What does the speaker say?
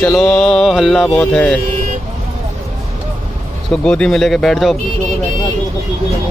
चलो हल्ला बहुत है, इसको गोदी में लेके बैठ जाओ।